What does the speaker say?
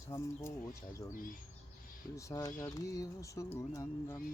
삼보자존 불사자비 허수난감.